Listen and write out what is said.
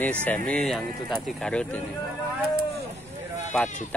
Ini semi, yang itu tadi Garut ini. 4 juta.